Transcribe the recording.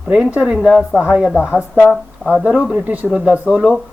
ಫ್ರೆಂಚರಿಂದ ಸಹಾಯದ ಹಸ್ತ, ಆದರೂ ಬ್ರಿಟಿಷ್ ವಿರುದ್ಧ ಸೋಲು.